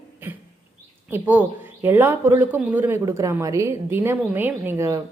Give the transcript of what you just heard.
இப்போது எல்லா பொருளுக்கும் முன்னுரிமை கொடுக்குற மாதிரி தினமுமே நீங்கள்